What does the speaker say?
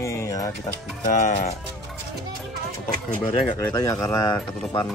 Ini ya kita buka. Untuk gambarnya nggak kelihatan ya karena ketutupan.